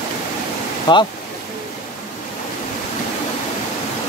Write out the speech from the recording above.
Ha?